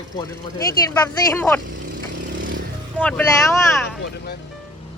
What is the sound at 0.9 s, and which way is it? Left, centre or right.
Speech, centre.